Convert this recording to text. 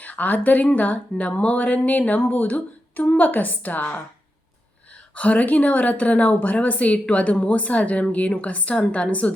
ಆದ್ದರಿಂದ ನಮ್ಮವರನ್ನೇ ನಂಬುವುದು ತುಂಬ ಕಷ್ಟ. ಹೊರಗಿನವರ ಹತ್ರ ನಾವು ಭರವಸೆ ಇಟ್ಟು ಅದು ಮೋಸ ಆದರೆ ನಮಗೇನು ಕಷ್ಟ ಅಂತ ಅನಿಸೋದಿಲ್ಲ.